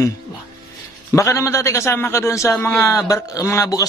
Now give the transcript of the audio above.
Baka naman, tatay, kasama ka doon sa mga bukas.